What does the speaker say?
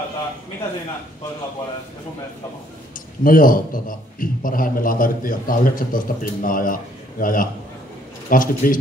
Mitä siinä toisella puolella sun mielestä tapahtui? No joo, parhaimmillaan taidettiin johtaa 19 pinnaa ja 25.